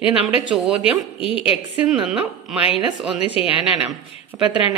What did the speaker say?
ഇനി നമ്മുടെ ചോദ്യം ഈ എക്സിൽ നിന്ന് -1 ചെയ്യാനാണ്. അപ്പൊ എത്രയാണ്?